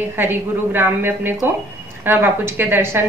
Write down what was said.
हरिगुरु ग्राम में अपने को बापूजी के दर्शन।